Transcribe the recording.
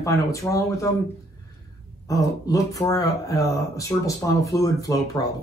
Find out what's wrong with them. Look for a cerebrospinal fluid flow problem.